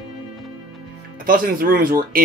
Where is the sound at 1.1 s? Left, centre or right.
Right.